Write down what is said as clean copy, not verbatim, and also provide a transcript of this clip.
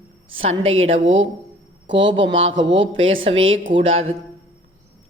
சண்டையிடவோ கோபமாகவோ பேசவே கூடாது.